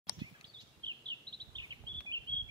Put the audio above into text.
(no speech)